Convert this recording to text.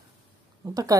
Вот такая.